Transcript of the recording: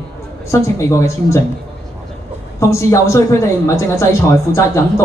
申請美國嘅簽證。同時遊說佢哋唔係淨係制裁負責引渡。